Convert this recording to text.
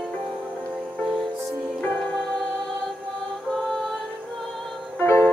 Siya mahal nga.